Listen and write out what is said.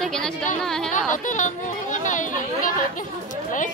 Cái nó chỉ nó hết.